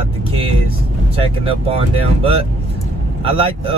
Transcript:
The kids, checking up on them. But I like